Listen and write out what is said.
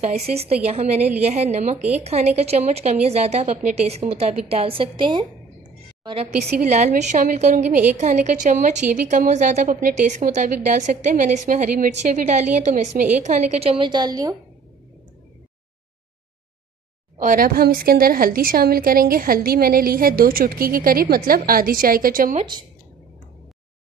Spices. तो यहाँ मैंने लिया है नमक 1 खाने का चम्मच, कम या ज़्यादा आप अपने टेस्ट के मुताबिक डाल सकते हैं। और अब पिसी हुई लाल मिर्च शामिल करूँगी मैं 1 खाने का चम्मच, ये भी कम और ज़्यादा आप अपने टेस्ट के मुताबिक डाल सकते हैं। मैंने इसमें हरी मिर्चें भी डाली हैं तो मैं इसमें 1 खाने का चम्मच डाल रही हूँ। और अब हम इसके अंदर हल्दी शामिल करेंगे। हल्दी मैंने ली है 2 चुटकी के करीब, मतलब आधी चाय का चम्मच।